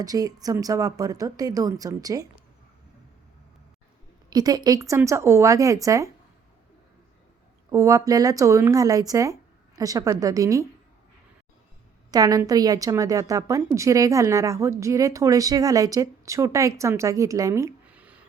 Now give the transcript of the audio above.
जे चमचा वापरतो ते 2 चमचे. इथे 1 चमचा ओवा घ्यायचा आहे. ओवा आपल्याला चोळून घालायचा आहे अशा पद्धतीने. त्यानंतर याच्यामध्ये आता आपण जिरे घालणार आहोत. जिरे थोडेसे घालायचे, छोटा 1 चमचा घेतला आहे मी.